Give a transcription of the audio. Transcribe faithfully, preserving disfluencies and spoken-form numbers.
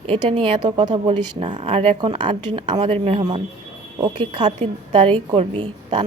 এটা নিয়ে এত কথা বলিস না। আর এখন আদ্রিন আমাদের মেহমান, ওকে খাতিরদারি করবি। তা।